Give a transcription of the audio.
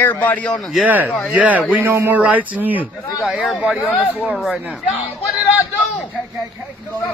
Everybody on the Yeah, we know more rights than you. They got everybody on the floor right now. What did I do?